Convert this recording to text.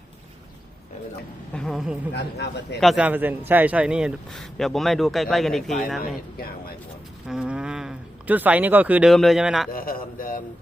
95% 95%ใช่ใช่นี่ เดี๋ยวผมให้ดูใกล้ๆกันอีกทีนะนี่ ทุกอย่างใหม่หมด ชุดไฟนี่ก็คือเดิมเลยใช่ไหมนะ เดิมเดิม。